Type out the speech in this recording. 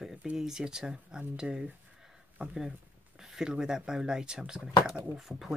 But it'd be easier to undo. I'm going to fiddle with that bow later. I'm just going to cut that awful point.